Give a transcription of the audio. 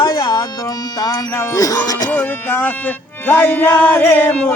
আদম তানাও গুরুর কাছে যাই না রে।